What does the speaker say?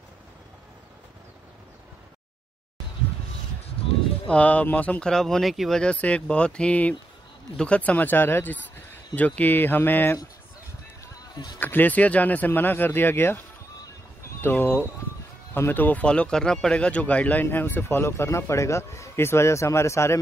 मौसम ख़राब होने की वजह से एक बहुत ही दुखद समाचार है, जो कि हमें ग्लेशियर जाने से मना कर दिया गया। तो हमें तो वो फॉलो करना पड़ेगा, जो गाइडलाइन है उसे फॉलो करना पड़ेगा। इस वजह से हमारे सारे।